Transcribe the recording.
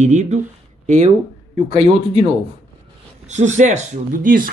Querido, eu e o Canhoto de novo. Sucesso do disco.